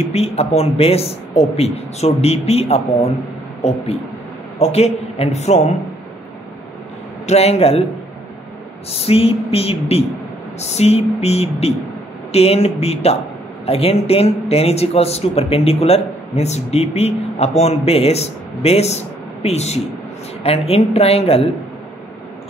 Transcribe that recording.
DP upon base OP. So DP upon OP. Okay, and from triangle CPD, tan beta, again tan is equals to perpendicular, means DP upon base PC. And in triangle